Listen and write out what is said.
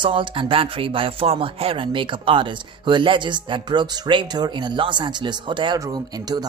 Assault and battery by a former hair and makeup artist who alleges that Brooks raped her in a Los Angeles hotel room in 2000.